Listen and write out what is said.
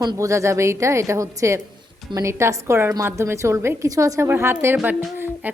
বোঝা যাবে এটা হচ্ছে মানে টাচ করার মাধ্যমে চলবে। কিছু আছে আবার হাতের, বাট।